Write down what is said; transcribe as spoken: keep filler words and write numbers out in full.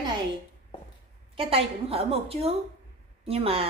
Này cái tay cũng hở một chút nhưng mà.